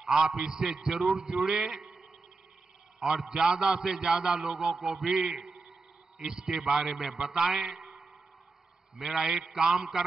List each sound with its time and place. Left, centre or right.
0.1 s a man's voice: centre
3.0 s a man's voice: centre
4.4 s a man's voice: centre
4.9 s a man's voice: centre
9.0 s a man's voice: centre